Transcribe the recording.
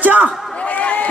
Cong.